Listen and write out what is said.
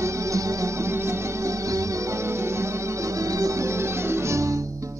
(no speech)